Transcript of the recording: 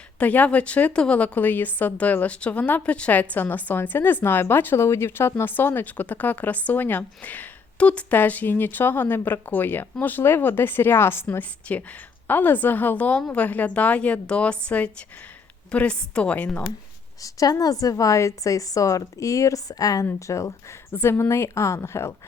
Та я вичитувала, коли її садила, що вона печеться на сонці. Не знаю, бачила у дівчат на сонечку, така красуня. Тут теж їй нічого не бракує, можливо, десь рясності, але загалом виглядає досить пристойно. Ще називають цей сорт Earth Angel, земний ангел.